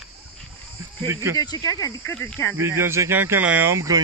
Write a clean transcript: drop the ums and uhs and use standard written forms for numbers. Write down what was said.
Video çekerken dikkat et kendine. Video çekerken ayağım kayıyor.